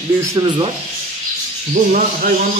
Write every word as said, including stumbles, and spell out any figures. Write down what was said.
Bir üçlümüz var. Bununla hayvanın